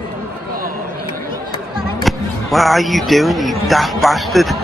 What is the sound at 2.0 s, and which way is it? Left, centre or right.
Speech, centre.